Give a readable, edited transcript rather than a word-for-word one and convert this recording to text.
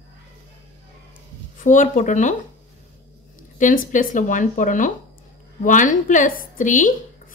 4 போடணும். டென்ஸ் பிளேஸில் 1 போடணும். 1 + 3.